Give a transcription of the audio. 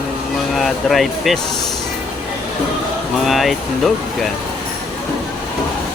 Mga dry fish, mga itlog.